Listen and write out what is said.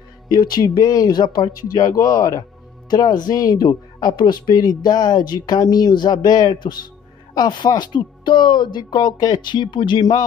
Eu te benzo a partir de agora, trazendo a prosperidade, caminhos abertos. Afasto todo e qualquer tipo de mal.